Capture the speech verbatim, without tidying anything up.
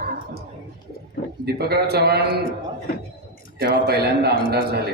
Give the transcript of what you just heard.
दीपकराव चव्हाण जेव्हा पहिल्यांदा आमदार झाले.